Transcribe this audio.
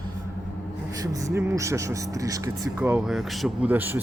В общем, зніму ще щось трішки цікаве, якщо буде щось.